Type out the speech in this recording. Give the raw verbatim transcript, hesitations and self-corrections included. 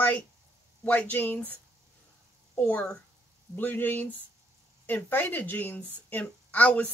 White, white jeans or blue jeans and faded jeans, and I was